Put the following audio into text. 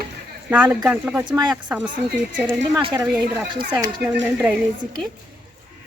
4 గంటలకు వచ్చి మా యొక్క సమస్యను తీర్చారండి. మాకు 25 లక్షలు శాంక్షన్ అయిందండి డ్రైనేజీకి.